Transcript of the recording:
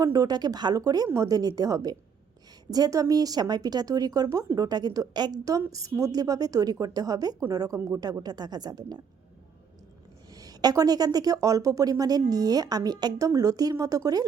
এখন ডোটাকে ভালো করে মধ্যে নিতে হবে। যেহেতু আমি সেমাই পিঠা তৈরি করব, ডোটা কিন্তু একদম স্মুথলিভাবে তৈরি করতে হবে, কোনো রকম গোটা গোটা থাকা যাবে না। এখন এখান থেকে অল্প পরিমাণে নিয়ে আমি একদম লতির মতো করে